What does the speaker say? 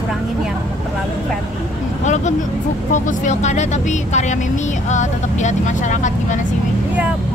Kurangin yang terlalu fatty. Walaupun fokus pilkada, tapi karya Mimi tetap di hati masyarakat. Gimana sih, Mimi? Iya.